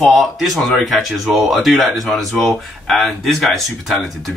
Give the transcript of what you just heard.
This one's very catchy as well. I do like this one as well, and this guy is super talented, to